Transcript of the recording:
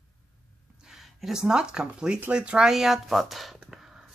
It is not completely dry yet, but